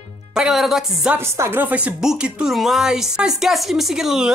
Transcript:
Pra galera do WhatsApp, Instagram, Facebook e tudo mais. Não esquece de me seguir.